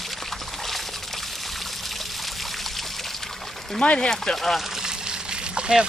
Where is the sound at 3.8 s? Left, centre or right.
Centre.